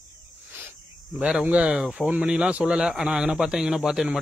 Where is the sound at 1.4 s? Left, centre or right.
Centre.